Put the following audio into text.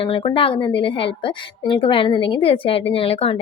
ഞങ്ങളെ കൊണ്ടാകുന്ന എന്തെങ്കിലും ഹെൽപ്പ് നിങ്ങൾക്ക് വേണമെന്നുണ്ടെങ്കിൽ തീർച്ചയായിട്ടും ഞങ്ങളെ കോൺടാക്ട്.